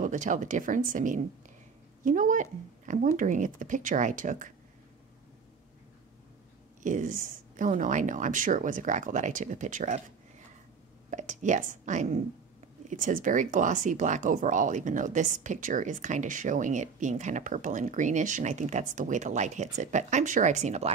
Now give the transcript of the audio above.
Able to tell the difference. I mean, you know what? I'm wondering if the picture I took is, oh no, I know. I'm sure it was a grackle that I took a picture of. But yes, it says very glossy black overall, even though this picture is kind of showing it being kind of purple and greenish, and I think that's the way the light hits it. But I'm sure I've seen a black.